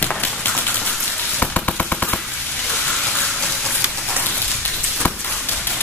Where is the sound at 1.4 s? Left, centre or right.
Left.